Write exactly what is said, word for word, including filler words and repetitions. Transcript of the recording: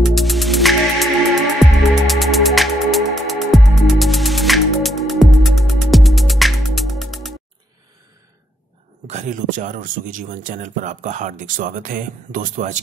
घरेलू उपचार और सुखी जीवन चैनल पर आपका हार्दिक स्वागत है। दोस्तों, आज।